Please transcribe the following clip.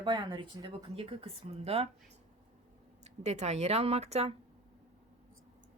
Bayanlar için de bakın yaka kısmında detay yer almakta.